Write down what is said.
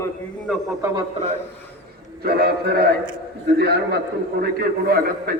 বিভিন্ন কথাবার্তায়, চলাফেরায় যদি আঁর মাত্তুন হনকিয়ে কোনো আঘাত পাই